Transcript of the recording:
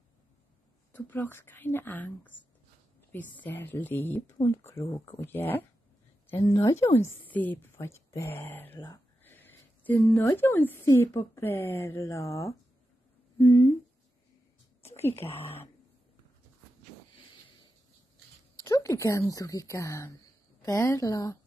Du brauchst keine Angst. Du bist sehr lieb und klug, ugye? Te nagyon szép vagy, Perla. Te nagyon szép a Perla. Hm? Cukikám. Cukikám, cukikám. Perla.